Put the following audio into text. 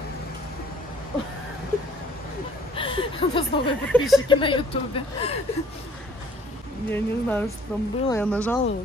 У нас новые подписчики на ютубе. Я не знаю, что там было, я нажала.